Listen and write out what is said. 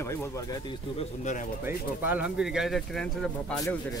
भाई बहुत बार गए तो इस पे सुंदर है बहुत। भाई भोपाल हम भी गए थे ट्रेन से, तो भोपाल उतरे।